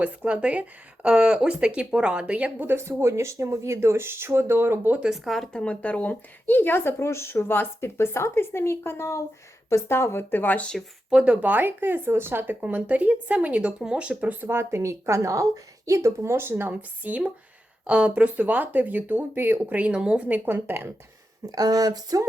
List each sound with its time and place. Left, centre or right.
0.0 s speech: right
2.6 s speech: right
5.0 s speech: centre
5.5 s speech: left
10.8 s speech: centre
11.3 s speech: right
12.6 s speech: right
14.4 s speech: right
17.1 s speech: right
20.4 s speech: right
21.4 s speech: right